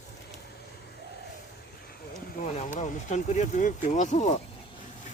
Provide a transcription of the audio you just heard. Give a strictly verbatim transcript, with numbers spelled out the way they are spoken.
মানে আমরা অনুষ্ঠান করি আর তুমি ফেমাস হবো।